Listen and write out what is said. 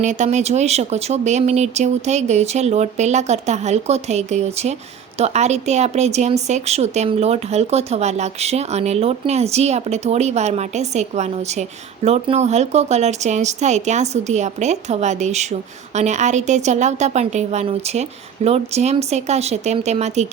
અને તમે જોઈ શકો છો, 2 મિનિટ જેવું થઈ ગયું છે, લોટ પહેલાં કરતાં હલકો થઈ ગયો છે. તો આ રીતે આપણે જેમ શેકશું તેમ લોટ હલકો થવા લાગશે અને લોટને હજી આપણે થોડી વાર માટે શેકવાનો છે. લોટનો હલકો કલર ચેન્જ થાય ત્યાં સુધી આપણે થવા દઈશું અને આ રીતે ચલાવતા પણ રહેવાનું છે. લોટ જેમ શેકાશે તેમ તેમાંથી